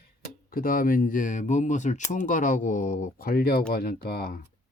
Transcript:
그 다음에 이제 무엇을 총괄하고 관리하고 하니까.